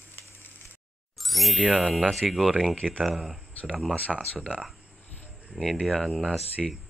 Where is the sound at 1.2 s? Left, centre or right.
Centre.